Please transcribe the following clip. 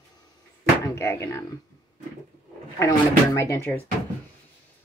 I'm gagging on them. I don't want to burn my dentures.